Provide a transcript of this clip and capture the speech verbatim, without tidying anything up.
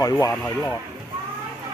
อยวานหอยหลอด